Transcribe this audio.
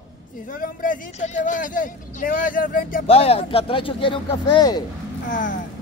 Si sos hombrecito, ¿qué vas a hacer? Le vas a hacer frente a Vaya, Catracho quiere un café. Ah.